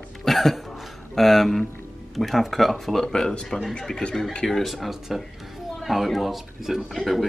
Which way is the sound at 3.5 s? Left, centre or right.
Centre.